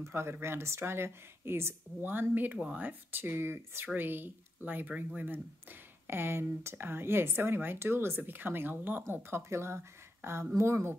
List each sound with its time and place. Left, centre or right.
0.0 s speech: right